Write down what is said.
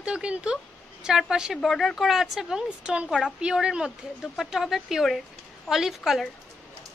কিন্তু চারপাশে বর্ডার করা আছে এবং স্টোন করা, পিওরের মধ্যে। দুপাট্টা হবে পিওরের, অলিভ কালার।